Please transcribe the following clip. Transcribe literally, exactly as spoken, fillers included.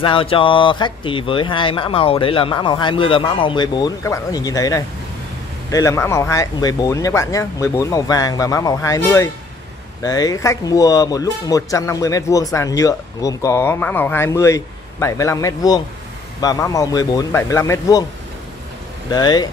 Giao cho khách thì với hai mã màu, đấy là mã màu hai mươi và mã màu mười bốn. Các bạn có thể nhìn thấy này. Đây là mã màu hai, mười bốn nhé các bạn nhé, mười bốn màu vàng và mã màu hai mươi. Đấy, khách mua một lúc một trăm năm mươi mét vuông sàn nhựa gồm có mã màu hai mươi bảy mươi lăm mét vuông và mã màu mười bốn bảy mươi lăm mét vuông. Đấy.